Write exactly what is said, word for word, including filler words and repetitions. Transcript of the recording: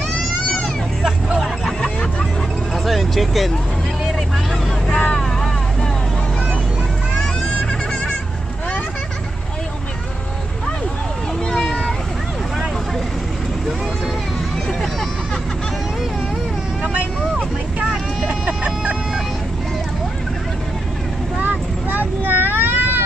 Asa yung chicken? Daliri, mga Ay, oh my God. Ay! Kamay mo! Oh my God! Wag nga!